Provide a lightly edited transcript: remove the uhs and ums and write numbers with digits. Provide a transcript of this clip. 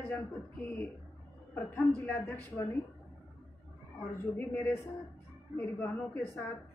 जनपद की प्रथम जिलाध्यक्ष बनी और जो भी मेरे साथ, मेरी बहनों के साथ।